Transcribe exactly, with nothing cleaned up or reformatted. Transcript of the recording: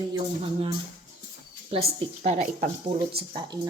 Yung mga plastic para ipangpulot sa tae.